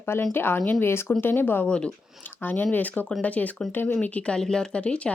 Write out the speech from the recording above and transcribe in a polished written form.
చెప్పాలంటే ఆనియన్ వేసుకుంటేనే బాగోదు. ఆనియన్ వేసుకోకుండా చేసుకుంటే మీకు ఈ కాలీఫ్లవర్ కర్రీ.